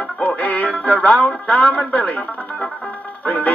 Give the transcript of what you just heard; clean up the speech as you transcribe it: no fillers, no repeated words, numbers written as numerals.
Oh, hands around Charming Billy. Swing the